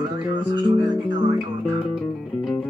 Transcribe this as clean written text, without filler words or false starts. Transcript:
Zdravím vás zo štúdia Guitar Record.